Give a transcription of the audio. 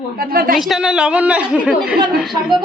মিষ্টান্ন লবণ নয়।